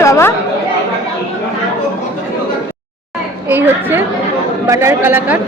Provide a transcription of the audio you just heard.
বাবা, এই হচ্ছে বাটার কালাকাদ।